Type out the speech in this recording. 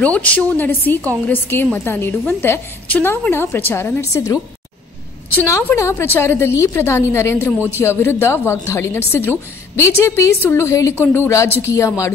Road show ನಡೆಸಿ ಕಾಂಗ್ರೆಸ್ಗೆ ಮತ ನೀಡುವಂತೆ ಚುನಾವಣಾ ಪ್ರಚಾರ ನಡೆಸಿದರು. ಚುನಾವಣಾ ಪ್ರಚಾರದಲ್ಲಿ ಪ್ರಧಾನಿ ನರೇಂದ್ರ ಮೋದಿಯ ವಿರುದ್ಧ ವಾಗ್ದಾಳಿ ನಡೆಸಿದರು. ಬಿಜೆಪಿ ಸುಳ್ಳು ಹೇಳಿಕೊಂಡು ರಾಜಕೀಯ.